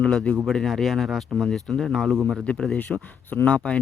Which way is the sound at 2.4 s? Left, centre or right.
Left.